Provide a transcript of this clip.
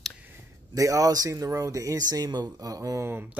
They all seem to run with the inseam of